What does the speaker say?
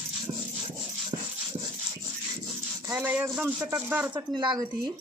खायला एकदम चटकदार चटणी लागती.